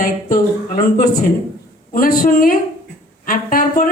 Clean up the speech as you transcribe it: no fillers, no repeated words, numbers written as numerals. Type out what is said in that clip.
দায়িত্ব পালন করছেন, ওনার সঙ্গে আর তারপরে।